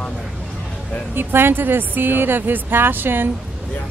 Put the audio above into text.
He planted a seed of his passion.